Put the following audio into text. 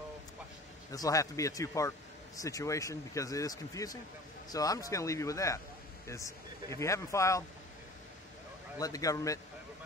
This will have to be a two-part situation because it is confusing. So I'm just going to leave you with that. Is if you haven't filed, let the government